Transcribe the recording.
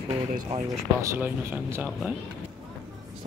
For those Irish Barcelona fans out there.